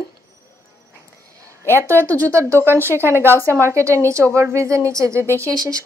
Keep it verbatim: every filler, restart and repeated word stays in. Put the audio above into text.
এত এত জুতার দোকান সেখানে গাউসিয়া মার্কেটের নিচে, ওভারব্রিজের নিচে, যে দেখিয়ে শেষ।